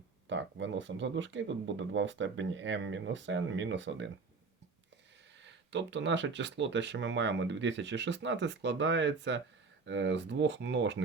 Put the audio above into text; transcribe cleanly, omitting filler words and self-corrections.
Так, виносимо за дужки, тут буде 2 в степені m мінус n мінус 1. Тобто наше число, те, що ми маємо 2016, складається з двох множників.